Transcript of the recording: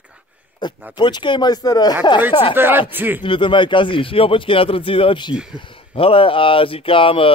Počkej, majstere. Na trojici to je lepší. Ty mi to mají kazíš. Jo, počkej, na trojici to je lepší. Hele, a říkám,